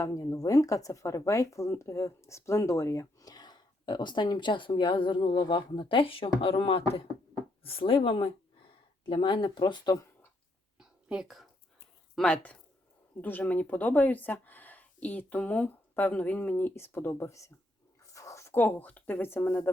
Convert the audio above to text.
Давня новинка — це Faraway Splendoria. Останнім часом я звернула увагу на те, що аромати з сливами для мене просто як мед. Дуже мені подобаються, і тому, певно, він мені і сподобався. В кого, хто дивиться мене.